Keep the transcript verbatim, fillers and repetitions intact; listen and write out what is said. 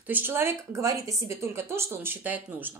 То есть человек говорит о себе только то, что он считает нужным.